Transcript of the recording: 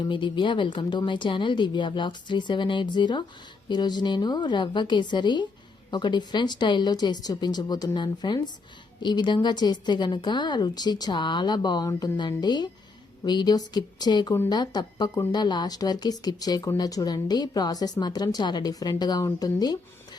Me Divya, welcome to my channel Divya vlogs 3780. ఈరోజు నేను రవ్వ కేసరి ఒక డిఫరెంట్ స్టైల్లో చేసి చూపించబోతున్నాను ఫ్రెండ్స్. ఈ విధంగా చేస్తే కనుక రుచి చాలా బాగుంటుందండి. వీడియో స్కిప్ చేయకుండా తప్పకుండా లాస్ట్ వరకు స్కిప్ చేయకుండా చూడండి. ప్రాసెస్ మాత్రం చాలా డిఫరెంట్గా ఉంటుంది.